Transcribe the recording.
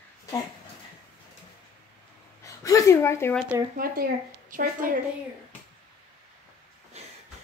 Oh. Right there, right there, right there, right there. It's right there. Right there.